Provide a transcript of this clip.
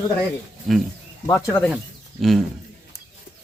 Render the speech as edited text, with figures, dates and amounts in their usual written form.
বাচ্চাটা দেখেন।